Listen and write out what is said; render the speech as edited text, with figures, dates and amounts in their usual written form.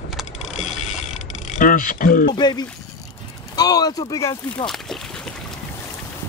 Let's go, baby. Oh, that's a big ass peacock.